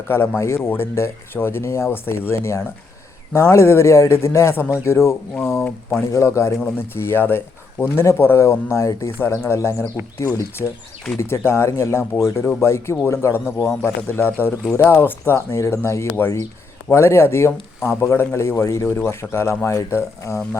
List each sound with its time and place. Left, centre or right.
0.1 s speech: left
6.6 s speech: left
11.2 s speech: left
18.9 s speech: left